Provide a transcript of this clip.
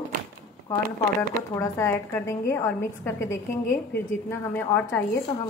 Corn powder को थोड़ा सा ऐड कर देंगे और मिक्स करके देखेंगे, फिर जितना हमें और चाहिए तो हम।